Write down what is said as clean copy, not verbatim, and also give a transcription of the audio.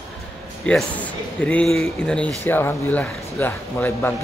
Yes, jadi Indonesia alhamdulillah sudah mulai bangkit.